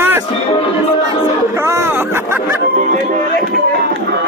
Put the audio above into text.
Mas. Oh.